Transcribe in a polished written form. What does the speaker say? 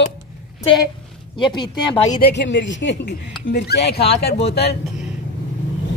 से ये पीते हैं भाई, देखे मिर्चें खाकर बोतल।